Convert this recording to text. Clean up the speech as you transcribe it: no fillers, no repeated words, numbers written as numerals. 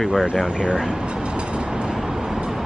Everywhere down here.